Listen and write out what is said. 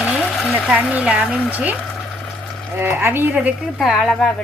இந்த தண்ணியில் அவிஞ்சு அவிகிறதுக்கு அளவாக.